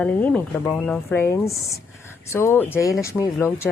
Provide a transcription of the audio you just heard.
మేము కూడా బాగున్నాం friends. So Jayalakshmi vlog.